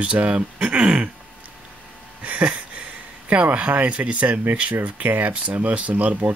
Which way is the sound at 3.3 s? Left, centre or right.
Right.